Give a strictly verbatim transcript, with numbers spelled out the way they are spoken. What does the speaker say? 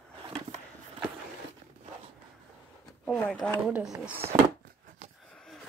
Oh my god, what is this?